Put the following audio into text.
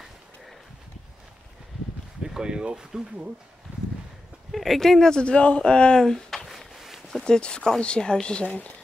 Ik kan je wel vertoeven hoor. Ik denk dat het wel dat dit vakantiehuizen zijn.